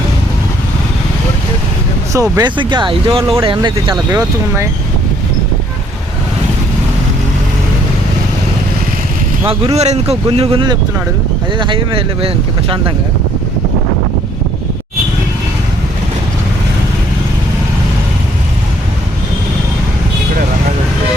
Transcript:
So బేసిక్గా విజయవాడలో కూడా ఎండ అయితే చాలా బీభత్సంగా ఉన్నాయి. మా గురుగారు ఎందుకో గుంజులు గుంజులు చెప్తున్నాడు, అదే హైవే మీద వెళ్ళిపోయేదానికి ప్రశాంతంగా.